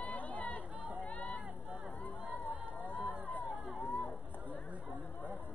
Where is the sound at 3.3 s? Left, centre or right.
Left.